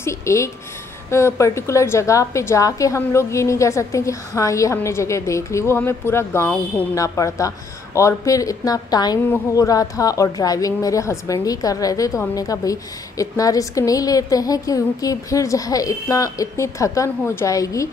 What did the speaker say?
एक पर्टिकुलर जगह पे जाके हम लोग ये नहीं कह सकते कि हाँ ये हमने जगह देख ली, वो हमें पूरा गांव घूमना पड़ता और फिर इतना टाइम हो रहा था और ड्राइविंग मेरे हस्बैंड ही कर रहे थे, तो हमने कहा भाई इतना रिस्क नहीं लेते हैं क्योंकि फिर जो है इतनी थकन हो जाएगी।